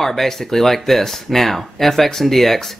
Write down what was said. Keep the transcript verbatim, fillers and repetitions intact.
Basically like this now, F X and D X.